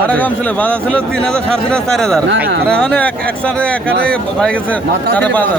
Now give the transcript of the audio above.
আরে কম ছিল, বাজার ছিল 3000, 3500, 4000। আর এখন একসাথে একারে ভাই গেছে 5,500।